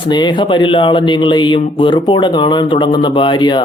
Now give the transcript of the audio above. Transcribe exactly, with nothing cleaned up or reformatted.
സ്നേഹപരിലാളനങ്ങളെയും വെറുപ്പോടെ കാണാൻ തുടങ്ങുന്ന ഭാര്യ.